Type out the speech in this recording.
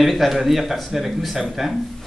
Invite à venir participer avec nous si ça vous tente.